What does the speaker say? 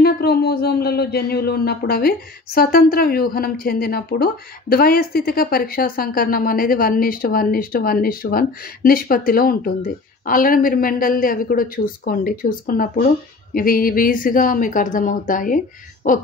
క్రోమోజోమ్లలో జన్యువులు ఉన్నప్పుడు అవి స్వతంత్ర వ్యూహనం చెందినప్పుడు ద్వయస్థితిక పరీక్షా సంకరణం అనేది 1:1:1:1 నిష్పత్తిలో ఉంటుంది. ఆల్రెడీ మీరు మెండల్ది అవి కూడా చూసుకోండి. చూసుకున్నప్పుడు ఇవి ఈజీగా మీకు అర్థమవుతాయి. ఓకే.